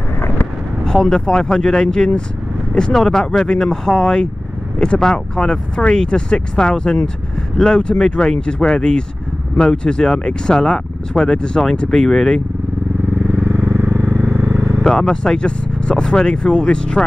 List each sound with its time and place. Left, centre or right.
0.8 s speech: centre
13.4 s vehicle: right
14.8 s speech: centre